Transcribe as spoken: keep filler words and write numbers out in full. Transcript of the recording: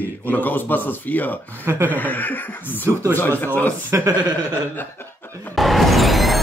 Oder Ghostbusters vier. Sucht euch was aus.